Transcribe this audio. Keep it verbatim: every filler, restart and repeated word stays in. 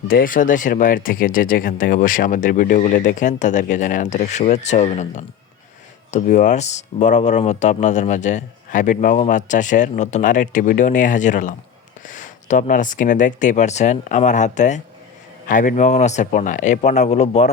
দেশ ও দেশের বাইরে থেকে যে যেখান থেকে বসে আমাদের ভিডিওগুলো দেখেন, তাদেরকে জানাই আন্তরিক শুভেচ্ছা ও অভিনন্দন। তো ভিউয়ার্স, বরাবরের মতো আপনাদের মাঝে হাইব্রিড মাগুর মাছ চাষের নতুন আরেকটি ভিডিও নিয়ে হাজির হলাম। তো আপনারা স্ক্রিনে দেখতেই পারছেন আমার হাতে হাইব্রিড মাগুর মাছের পোনা। এই পোনাগুলো বড়।